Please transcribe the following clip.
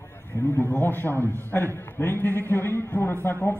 Famille de Grand Charlie. Allez, la ligne des écuries pour le 50.